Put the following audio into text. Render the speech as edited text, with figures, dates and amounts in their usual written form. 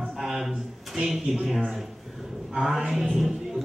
Thank you, Karen. I